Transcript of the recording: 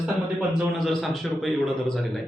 राजस्थानमध्ये 55,600 रुपये एवढा दर झालेला आहे.